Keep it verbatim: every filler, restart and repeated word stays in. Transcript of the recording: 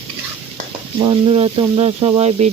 বন্ধুরা, তোমরা সবাই।